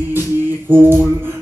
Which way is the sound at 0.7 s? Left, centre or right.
Right.